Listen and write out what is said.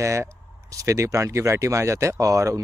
है सफ़ेदे प्लांट की वैरायटी माना जाता है और।